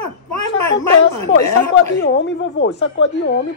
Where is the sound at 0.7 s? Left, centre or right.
Left.